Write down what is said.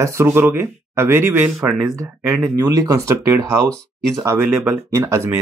शुरू करोगे, a very well furnished and newly constructed house is available in Ajmer.